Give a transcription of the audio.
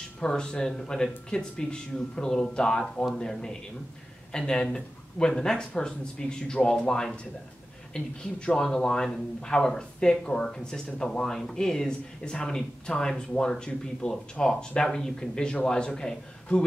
Person, when a kid speaks, you put a little dot on their name, and then when the next person speaks, you draw a line to them. And you keep drawing a line, and however thick or consistent the line is, is how many times one or two people have talked. So that way you can visualize, okay, who